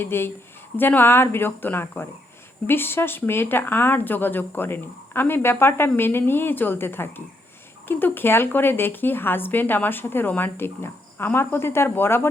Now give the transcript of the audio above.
দেই যেন আর বিরক্ত না করে। বিশ্বাস মেয়েটা আর যোগাযোগ করেনি। আমি ব্যাপারটা মেনে নিয়েই চলতে থাকি। কিন্তু খেয়াল করে দেখি হাজবেন্ড আমার সাথে রোমান্টিক না, আমার প্রতি তার বরাবর।